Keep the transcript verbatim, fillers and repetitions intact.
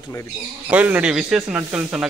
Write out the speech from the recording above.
ஏறி போகலாம். கோயிலினுடைய விசேஷ நாட்கள்னு சொன்னால்.